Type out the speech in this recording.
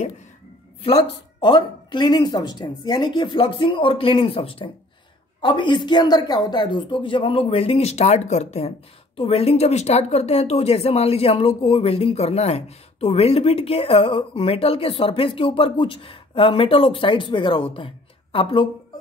Flux और cleaning substance, यानी कि फ्लक्सिंग और क्लीनिंग सब्सटेंस। अब इसके अंदर क्या होता है दोस्तों कि जब हम लोग वेल्डिंग स्टार्ट करते हैं, तो वेल्डिंग जब स्टार्ट करते हैं तो जैसे मान लीजिए हम लोग को वेल्डिंग करना है तो वेल्ड बिट के मेटल के सरफेस के ऊपर कुछ मेटल ऑक्साइड्स वगैरह होता है। आप लोग